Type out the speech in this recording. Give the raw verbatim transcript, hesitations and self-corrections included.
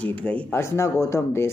जीत गई। अर्चना गौतम देश।